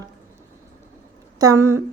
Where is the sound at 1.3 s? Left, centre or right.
Centre.